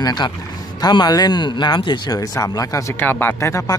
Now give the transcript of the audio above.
นะครับ ถ้ามาเล่นน้ำเฉยๆ 399 บาท แต่ถ้าพัก